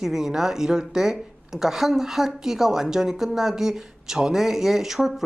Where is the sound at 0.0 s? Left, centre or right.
Centre.